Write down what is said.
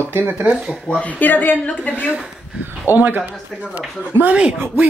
Tiene tres o cuatro. Mira, Adrián, look at the view. Oh my God. Mommy, we